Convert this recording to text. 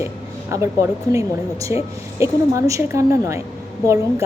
আবার পরক্ষণেই মনে হচ্ছে এ কোনো মানুষের কান্না নয়, বরং।